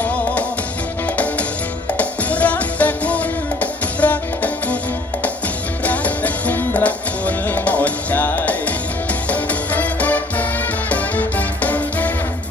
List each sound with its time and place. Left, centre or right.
0.0 s music: centre
2.0 s music: centre
5.9 s music: centre